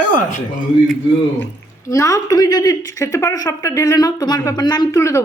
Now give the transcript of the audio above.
আসে। না, তুমি যদি খেতে পারো সবটা ঢেলে নাও, তোমার ব্যাপার না, আমি তুলে দেবো।